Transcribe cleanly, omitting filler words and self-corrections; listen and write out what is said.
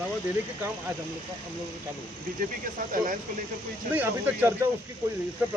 देने के काम आज हम लोग का चालू है। बीजेपी के साथ अलायंस को लेकर कोई नहीं, अभी तक चर्चा उसकी कोई नहीं।